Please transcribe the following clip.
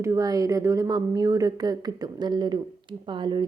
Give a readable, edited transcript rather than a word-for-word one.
ഗുരുവായൂർ അതുപോലെ മമ്മിയൂരൊക്കെ കിട്ടും നല്ലൊരു പാലൊഴിച്ച.